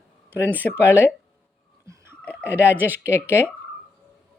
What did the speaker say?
Principal Rajesh KK.